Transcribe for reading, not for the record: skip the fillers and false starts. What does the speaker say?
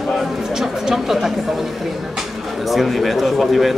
V čom to také bolo nepríjemné? Silný vietor, proti.